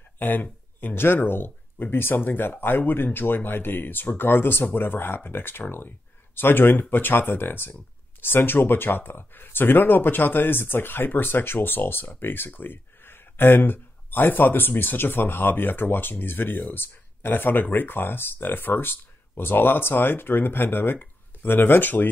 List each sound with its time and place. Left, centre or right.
0.2 s speech: left